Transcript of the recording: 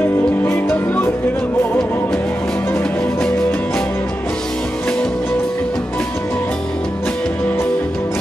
Puntita flor que enamora.